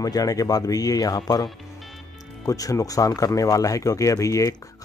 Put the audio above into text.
में जाने के बाद भी ये यहाँ पर कुछ नुकसान करने वाला है, क्योंकि अभी ये एक।